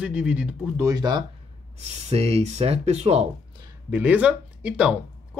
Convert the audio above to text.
Dividido por 2 dá 6, certo, pessoal? Beleza? Então,